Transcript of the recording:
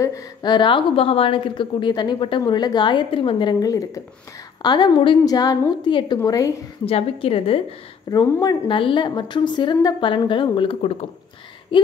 ராகு பகவானுக்கு இருக்கக்கூடிய தனிப்பட்ட முறையில் காயத்ரி மந்திரங்கள் இருக்குது. அதை முடிஞ்சால் 108 முறை ஜபிக்கிறது ரொம்ப நல்ல மற்றும் சிறந்த பலன்களை உங்களுக்கு கொடுக்கும்.